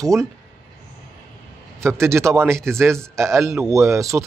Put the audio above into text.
طول، فبتدي طبعا اهتزاز أقل وصوت.